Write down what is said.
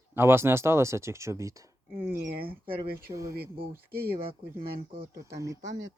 А у вас не осталося цих чобіт? Ні, перший чоловік був з Києва, Кузьменко, то там і пам'ятник.